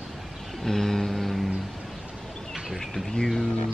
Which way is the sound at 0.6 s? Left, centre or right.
Centre.